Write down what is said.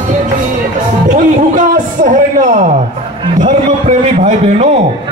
ધંધુકા શહેરના ધર્મ પ્રેમી ભાઈ બહેનો.